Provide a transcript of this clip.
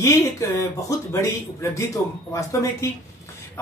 ये एक बहुत बड़ी उपलब्धि तो वास्तव में थी।